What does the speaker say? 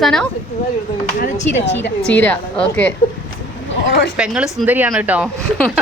സാധനം? ചീര. ചീര. ഓക്കെ. പെങ്ങള് സുന്ദരിയാണ് കേട്ടോ.